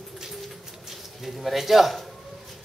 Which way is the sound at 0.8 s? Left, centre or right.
Centre.